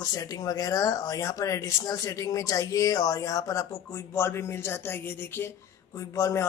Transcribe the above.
Setting वगैरह, और यहाँ पर एडिशनल सेटिंग में जाइए और यहाँ पर आपको क्विक बॉल भी मिल जाता है। ये देखिए क्विक बॉल में।